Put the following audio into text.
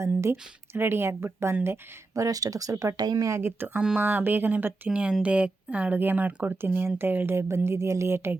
ಬಂದು ರೆಡಿ ಆಗ್ಬಿಟ್ಟು ಬಂದೆ. ಬರೋಷ್ಟೊತ್ತಿಗೆ ಸ್ವಲ್ಪ ಟೈಮೇ ಆಗಿತ್ತು. ಅಮ್ಮ ಬೇಗನೆ ಬರ್ತೀನಿ ಅಂದೆ, ಅಡುಗೆ ಮಾಡಿಕೊಡ್ತೀನಿ ಅಂತ ಹೇಳಿದೆ, ಬಂದಿದೆಯಾ ಲೇಟಾಗಿ.